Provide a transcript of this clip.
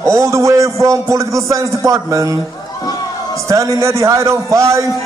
All the way from Political Science Department, standing at the height of 5